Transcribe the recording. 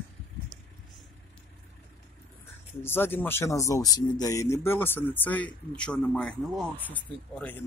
Ззаді машина зовсім ніде її не билася, не цей, нічого немає гнилого, все стоїть оригінально.